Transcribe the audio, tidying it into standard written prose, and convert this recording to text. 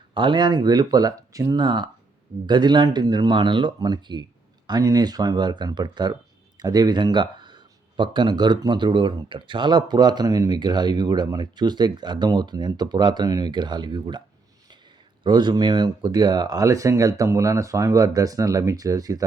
ఆలయానికి వెలుపల చిన్న గది లాంటి నిర్మాణంలో మనకి ఆంజనేయ స్వామి వారు కనపడతారు. అదేవిధంగా పక్కన గరుత్మంతుడు కూడా ఉంటారు. చాలా పురాతనమైన విగ్రహాలు ఇవి కూడా. మనకి చూస్తే అర్థమవుతుంది ఎంత పురాతనమైన విగ్రహాలు ఇవి కూడా. రోజు మేము కొద్దిగా ఆలస్యంగా వెళ్తాం మూలాన స్వామివారి దర్శనం లభించలేదు.